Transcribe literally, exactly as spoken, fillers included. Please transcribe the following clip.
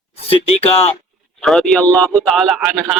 সিদ্দিকা রদিয়াল্লাহু তাআলা আনহা।